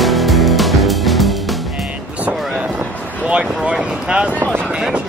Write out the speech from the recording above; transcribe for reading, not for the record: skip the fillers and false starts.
And we saw a wide variety of cars.